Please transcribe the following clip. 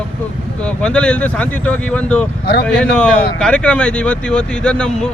ಗೊಂದಲ ಇಲ್ಲದೆ ಶಾಂತಿಯುತವಾಗಿ ಈ ಒಂದು ಏನು ಕಾರ್ಯಕ್ರಮ ಇದೆ ಇವತ್ತು ಇದನ್ನು.